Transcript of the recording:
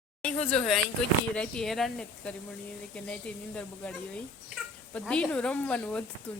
અહીં હું જો હે, અહીં કોઈ રાતે હેરાન નથી કરી મણી, એટલે કે નાઈતે નીંદર બગાડી હોય, પણ દીનું રમવાનું વધતું.